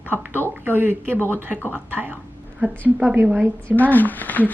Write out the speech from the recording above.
밥도 여유 있게 먹어도 될 것 같아요. 아침밥이 와 있지만.